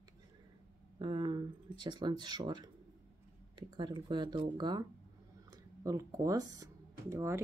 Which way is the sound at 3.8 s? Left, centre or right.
Centre.